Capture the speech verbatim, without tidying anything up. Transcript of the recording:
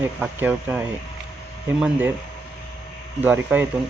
एक आख्यायिका आहे. हे मंदिर द्वारिका येथून.